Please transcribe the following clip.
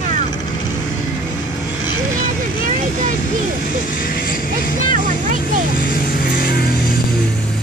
Now. And he has a very good Jeep. It's that one right there.